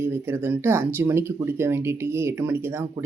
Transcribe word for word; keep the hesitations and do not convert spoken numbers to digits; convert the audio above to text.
வைக்கிறதுன்ட்டு அஞ்சு மணிக்கு குடிக்க வேண்டிய டீயை எட்டு மணிக்கு தான் குடி.